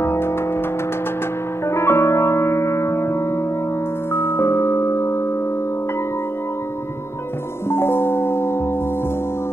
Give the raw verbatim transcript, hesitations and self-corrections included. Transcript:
(no speech)